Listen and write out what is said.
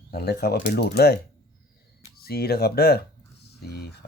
นั่นเลยครับ เอาไปรูดเลย 4 นะครับเด้อ 4 ครับ